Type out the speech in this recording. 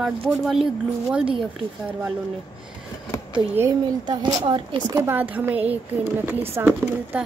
Cardboard वाली glue wall दी है free fire वालों ने, तो ये मिलता है। और इसके बाद हमें एक नकली सांप मिलता।